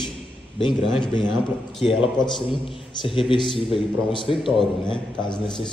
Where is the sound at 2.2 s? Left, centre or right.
Centre.